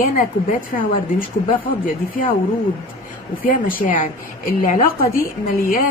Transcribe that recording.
كوبايات فيها ورد، مش كوباية فاضية، دي فيها ورود وفيها مشاعر. العلاقة دي مليانة.